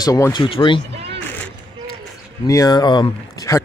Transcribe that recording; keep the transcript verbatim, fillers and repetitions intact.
So one, two, three. Neon, um, Heck.